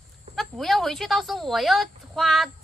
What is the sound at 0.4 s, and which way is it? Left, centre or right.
Speech, centre.